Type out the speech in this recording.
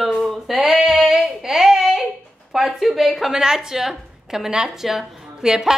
Hey, hey! Part two, babe, coming at ya. Coming at ya. Cleopatra.